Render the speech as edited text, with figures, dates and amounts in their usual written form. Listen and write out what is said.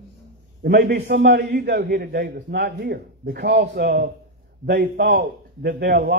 It may be somebody you know here today that's not here because of they thought that their life.